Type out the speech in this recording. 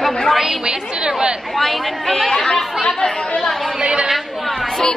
Are you wasted or what? Wine and beer and So